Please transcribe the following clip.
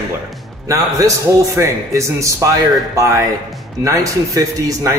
Now, this whole thing is inspired by 1950s,